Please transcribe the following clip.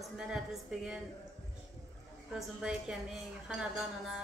Mana biz bugun Ro'zimboy akamning xonadonina.